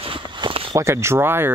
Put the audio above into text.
Like a dryer.